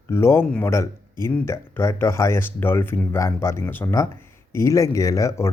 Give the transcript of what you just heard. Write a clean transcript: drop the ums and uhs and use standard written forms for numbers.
long model இந்த Toyota highest dolphin van பார்த்தீங்கன்னு சொன்னால் இலங்கையில் ஒரு